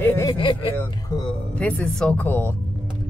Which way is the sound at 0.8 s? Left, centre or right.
Centre.